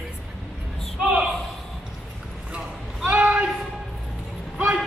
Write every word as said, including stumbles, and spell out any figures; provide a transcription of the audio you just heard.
Eyes! Right!